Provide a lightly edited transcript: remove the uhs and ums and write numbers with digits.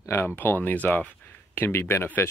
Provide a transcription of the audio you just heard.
Pulling these off can be beneficial.